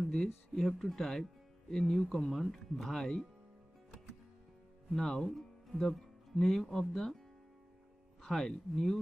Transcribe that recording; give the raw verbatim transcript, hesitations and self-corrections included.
This you have to type a new command vi. Now the name of the file new.